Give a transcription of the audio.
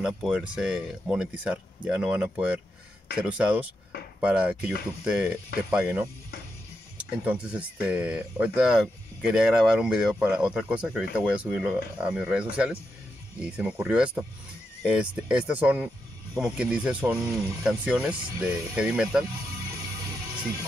A poderse monetizar, ya no van a poder ser usados para que YouTube te pague, ¿no? Entonces, ahorita quería grabar un video para otra cosa que ahorita voy a subirlo a mis redes sociales y se me ocurrió esto. Estas son, como quien dice, son canciones de heavy metal. Sí.